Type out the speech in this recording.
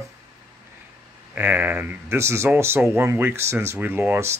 And this is also 1 week since we lost